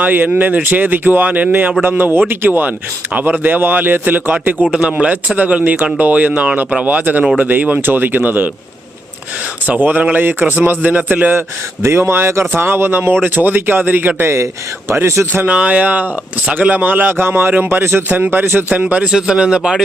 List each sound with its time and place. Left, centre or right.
0.0 s speech: right
4.8 s a man's voice: centre
5.0 s speech: right
9.6 s speech: right
11.3 s speech: right
14.2 s speech: right
15.4 s speech: right
18.7 s a man's voice: right
19.1 s a man's voice: centre